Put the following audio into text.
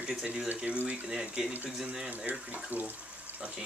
Crickets I do like every week, and they had guinea pigs in there, and they were pretty cool. Lucky.